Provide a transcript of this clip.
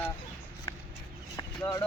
લડો.